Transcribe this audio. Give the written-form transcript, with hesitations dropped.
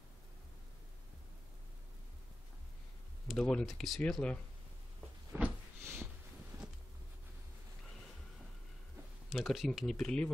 Довольно-таки светлая. На картинке не переливы.